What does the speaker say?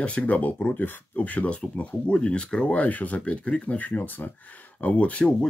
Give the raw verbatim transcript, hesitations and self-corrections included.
Я всегда был против общедоступных угодий, не скрываю, сейчас опять крик начнется. Вот, все угодья.